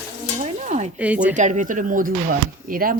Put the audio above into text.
হয় না, ওইটার ভেতরে মধু হয়। এরা।